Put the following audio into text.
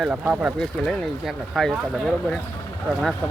એટલે ફાફડા પેશી લઈને ક્યાંક ખાઈ એકાદા, બરોબર છે. તો નાસ્તો.